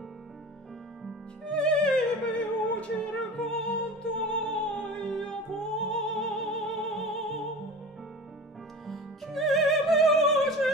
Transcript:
Тебе.